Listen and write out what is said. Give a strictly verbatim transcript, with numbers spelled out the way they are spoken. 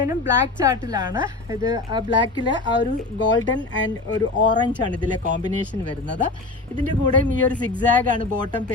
Black ചാർട്ടിലാണ് ഇത്. ബ്ലാക്കിൽ ആ ഒരു ഗോൾഡൻ ആൻഡ് ഒരു ഓറഞ്ച് ആണ് ഇതിലെ കോമ്പിനേഷൻ വരുന്നത്. ഇതിന്റെ കൂടെയും ഈ ഒരു സിഗ്സാഗ് ആണ് ബോട്ടം.